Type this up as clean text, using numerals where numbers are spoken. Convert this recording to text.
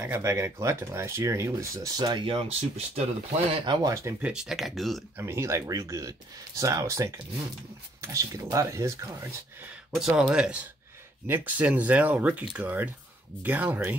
I got back into collecting last year. He was a Cy Young super stud of the planet. I watched him pitch. That guy good. I mean, he like real good. So I was thinking, I should get a lot of his cards. What's all this? Nick Senzel rookie card. Gallery.